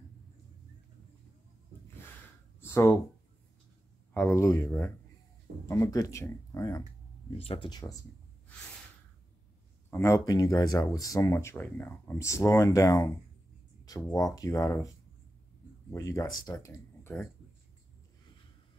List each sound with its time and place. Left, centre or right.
2.7 s speech: centre
4.1 s speech: centre
9.8 s speech: centre